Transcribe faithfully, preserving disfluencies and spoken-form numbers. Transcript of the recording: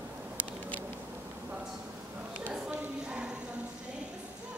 But that's one thing we've done today, wasn't it?